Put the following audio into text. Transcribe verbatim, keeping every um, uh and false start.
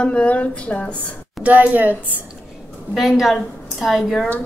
Mammal class. Diet. Bengal tiger.